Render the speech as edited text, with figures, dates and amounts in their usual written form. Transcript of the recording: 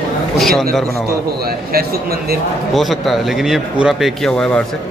कुछ शानदार बना हुआ है। होगा शायद सुख मंदिर हो सकता है, लेकिन ये पूरा पैक किया हुआ है बाहर से।